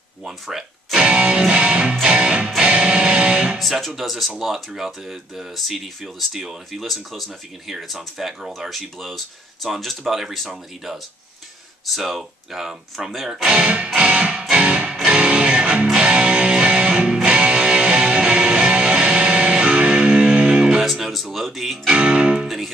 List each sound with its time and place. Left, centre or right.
0.2 s speech: centre
0.9 s music: centre
3.5 s speech: centre
11.9 s speech: centre
13.9 s music: right
20.8 s speech: centre
21.9 s music: right